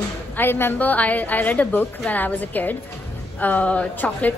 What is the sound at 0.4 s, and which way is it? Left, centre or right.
A woman's voice, centre.